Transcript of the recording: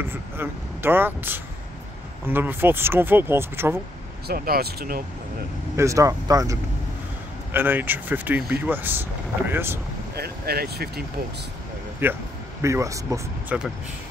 Dart. And number 4 to Scunthorpe, Hornsby Travel. It's not Dart, it's an It's that engine. NH15 BUS. There he is. NH15 bus. Yeah, BUS, buff, same thing.